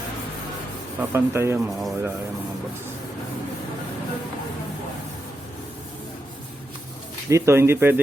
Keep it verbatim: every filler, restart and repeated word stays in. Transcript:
Papantayan mo, wala yung mga boss. Dito, hindi pwede.